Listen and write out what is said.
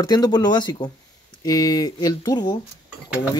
Partiendo por lo básico, el turbo, como